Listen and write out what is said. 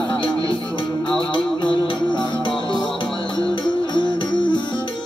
เอา